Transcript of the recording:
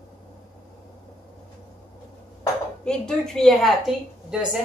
Et 2 cuillères à thé de zeste.